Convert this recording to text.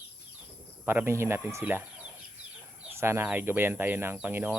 Paramihin natin sila. Sana ay gabayan tayo ng Panginoon.